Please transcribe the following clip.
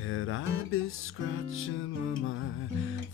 I'd be scratching were my.